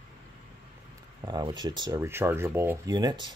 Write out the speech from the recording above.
which it's a rechargeable unit.